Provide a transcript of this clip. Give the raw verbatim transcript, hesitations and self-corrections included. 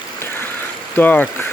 Так.